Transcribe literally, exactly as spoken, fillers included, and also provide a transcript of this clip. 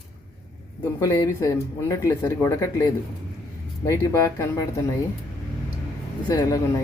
దుంపలు ఏవి సరి ఉండట్లేదు, సరిగ్గా ఉడకట్లేదు, బయటికి బాగా కనబడుతున్నాయి. చూసారు ఎలాగున్నాయి.